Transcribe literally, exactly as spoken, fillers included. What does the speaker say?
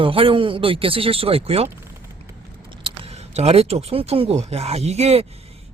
활용도 있게 쓰실 수가 있고요. 자, 아래쪽 송풍구. 야, 이게.